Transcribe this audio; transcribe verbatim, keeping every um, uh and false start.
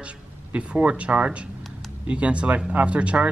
Before charge. You can select after charge.